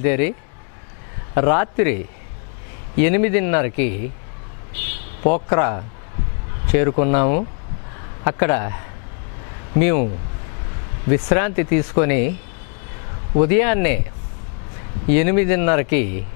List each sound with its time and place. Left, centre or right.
0.0 s speech: centre
1.3 s speech: centre
3.0 s speech: centre
5.2 s speech: left
9.8 s speech: centre
11.1 s speech: centre
13.4 s speech: centre
15.0 s speech: centre